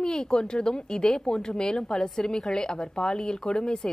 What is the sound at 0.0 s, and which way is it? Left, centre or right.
A woman's voice, left.